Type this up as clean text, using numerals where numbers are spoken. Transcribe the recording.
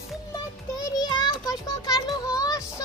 Esse material pode colocar no rosto.